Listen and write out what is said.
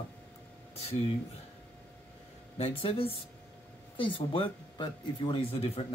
Two name servers. These will work, but if you want to use a different